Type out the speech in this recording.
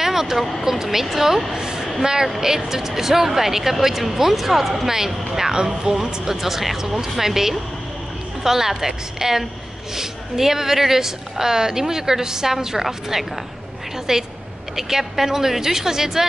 Want er komt een metro. Maar het doet zo'n pijn. Ik heb ooit een wond gehad op mijn... Nou, een wond. Het was geen echte wond op mijn been. Van latex. En die hebben we er dus... Die moest ik er dus 's avonds weer aftrekken. Maar dat deed... Ik ben onder de douche gaan zitten.